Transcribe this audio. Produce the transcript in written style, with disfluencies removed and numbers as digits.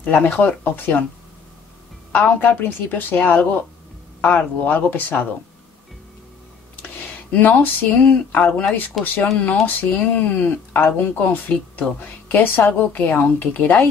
La mejor opción. Aunque al principio sea algo arduo, algo pesado. No sin alguna discusión, no sin algún conflicto, que es algo que aunque queráis